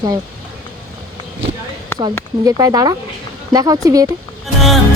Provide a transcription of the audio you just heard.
যাই হোক, চল নিজের পায়ে দাঁড়া, দেখা হচ্ছে বিয়েতে।